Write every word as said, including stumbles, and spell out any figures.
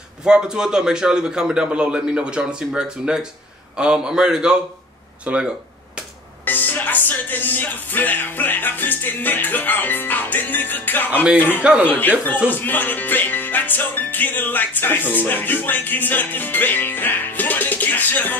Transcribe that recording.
Before I put to it though, make sure I leave a comment down below. Let me know what y'all want to see me react to next. Um, I'm ready to go, so let go. I served that nigga flat, I pissed that nigga off. That nigga called I mean, he kind of look different too. Money back. I told him get it like Tyson. You ain't get nothing back. Run and get your